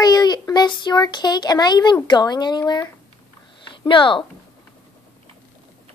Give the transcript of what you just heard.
You miss your cake. Am I even going anywhere? No.